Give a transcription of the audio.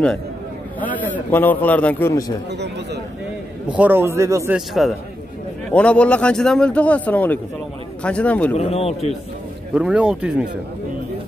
Mana orqalaridan ko'rinishi. Buxoro o'zi deb yozsangiz chiqadi. Ona bolalar qanchadan bo'ldi, tog'a? Assalomu alaykum. Qanchadan bo'ldi? 1 million 600. 1 million 600 ming so'm.